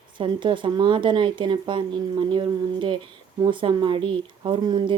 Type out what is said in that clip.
ಸಮಾಧಾನ ಐತೇನಪ್ಪ? ನಿನ್ನ ಮನೆಯವ್ರ ಮುಂದೆ ಮೋಸ ಮಾಡಿ ಅವ್ರ ಮುಂದೆ.